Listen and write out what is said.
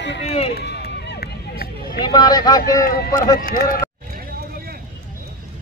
सीमा रेखा के ऊपर से 6 रन।